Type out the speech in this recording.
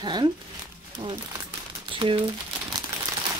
10. 1, 2,